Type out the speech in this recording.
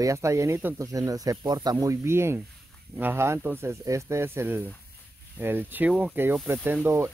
Ya está llenito, entonces se porta muy bien. Ajá, entonces este es el chivo que yo pretendo.